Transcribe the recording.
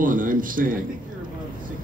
I'm saying.